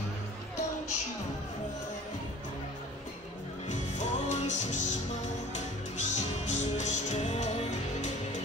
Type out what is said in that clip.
Don't you cry. For one so small, you seem so strong.